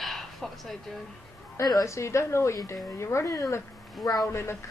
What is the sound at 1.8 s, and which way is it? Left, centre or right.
Speech, left.